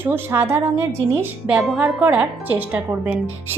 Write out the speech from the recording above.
সাদা রঙের জিনিস ব্যবহার করার চেষ্টা করবেন।